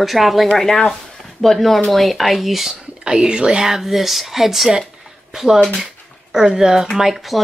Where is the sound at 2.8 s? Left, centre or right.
Centre.